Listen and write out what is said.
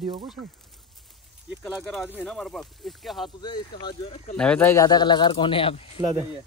ये कलाकार आदमी है ना हमारे पास, इसके हाथों से इसका हाथ जो है ना नवेद भाई ज्यादा कलाकार कौन है आप? ला दे।